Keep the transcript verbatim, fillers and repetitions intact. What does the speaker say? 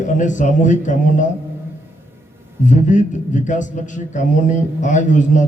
અને સામૂહિક કામોના વિવિધ વિકાસલક્ષી કામોની આ યોજના.